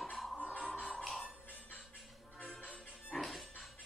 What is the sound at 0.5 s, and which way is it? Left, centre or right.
Music, left.